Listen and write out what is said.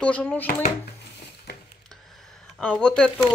Тоже нужны. А вот эту